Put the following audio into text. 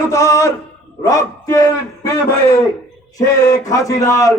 তার রক্তের বিনিময়ে শেখ হাসিনার।